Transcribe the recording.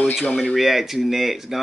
What you want me to react to next? Go.